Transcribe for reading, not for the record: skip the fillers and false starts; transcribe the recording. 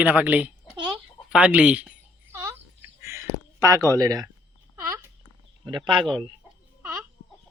না পাগলি? পাগলি। পাগল এটা। এটা পাগল।